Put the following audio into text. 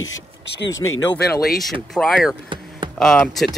Excuse me, no ventilation prior to